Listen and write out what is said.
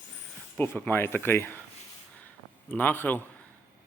Пуфик має такий нахил.